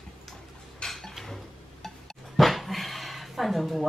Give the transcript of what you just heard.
哎，饭整多。